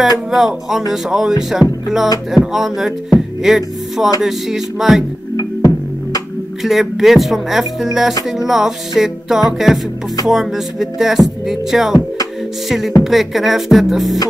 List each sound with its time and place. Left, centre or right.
0.3 s music: centre
5.3 s music: left
6.6 s music: centre